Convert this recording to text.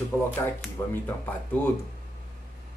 Eu colocar aqui, vai me tampar tudo.